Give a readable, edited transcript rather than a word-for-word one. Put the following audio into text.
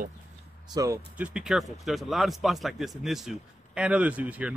So just be careful, because there's a lot of spots like this in this zoo and other zoos here in